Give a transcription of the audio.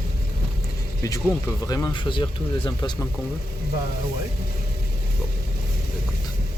Mais du coup, on peut vraiment choisir tous les emplacements qu'on veut? Bah ouais. Bon, bah, écoute.